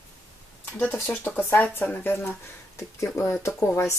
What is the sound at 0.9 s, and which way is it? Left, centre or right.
Speech, left.